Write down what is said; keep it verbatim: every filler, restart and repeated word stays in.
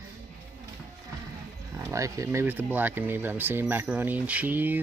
I like it. Maybe it's the black in me, but I'm seeing macaroni and cheese.